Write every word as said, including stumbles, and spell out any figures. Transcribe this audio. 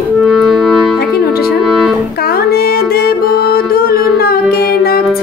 একই নোটেশন। কানে দেব দুল নাকে নাক।